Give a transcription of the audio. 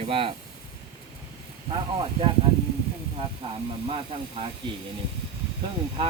ว่า ถ้าออกจากอันภูผาขามมาทางผาเก๋นี่ เทิงผ